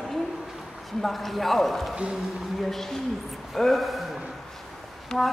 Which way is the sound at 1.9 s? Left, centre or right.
Centre.